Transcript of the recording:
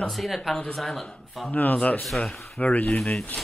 Not seen a panel design like that before. No, that's very unique.